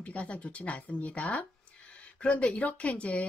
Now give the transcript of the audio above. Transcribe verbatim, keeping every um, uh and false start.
비관상 좋지는 않습니다. 그런데 이렇게 이제